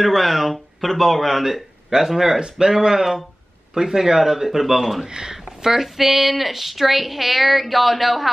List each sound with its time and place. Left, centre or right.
0.0 s speech: centre
1.4 s speech: centre
5.0 s speech: centre
5.3 s speech: centre